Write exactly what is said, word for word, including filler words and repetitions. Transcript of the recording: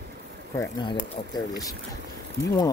Crap, now I got, oh, there it is. You wanna